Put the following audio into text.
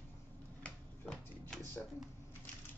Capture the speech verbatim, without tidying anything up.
Phil Di Giuseppe.